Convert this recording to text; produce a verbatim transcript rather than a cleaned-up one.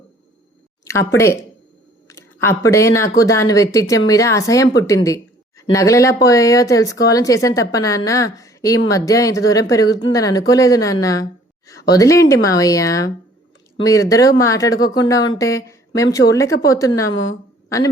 అప్పుడే అప్పుడే నాకు దాని వ్యక్తిత్వం మీద అసహ్యం పుట్టింది. నగలెలా పోయాయో తెలుసుకోవాలని చేశాను తప్ప నాన్న, ఈ మధ్య ఇంత దూరం పెరుగుతుందని అనుకోలేదు నాన్న. వదిలేయండి మావయ్య, మీరిద్దరూ మాట్లాడుకోకుండా ఉంటే మేము చూడలేకపోతున్నాము అని.